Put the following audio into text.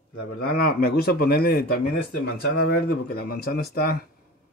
La verdad, me gusta ponerle también manzana verde porque la manzana está.